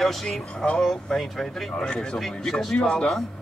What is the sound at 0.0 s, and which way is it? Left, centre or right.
Speech, centre.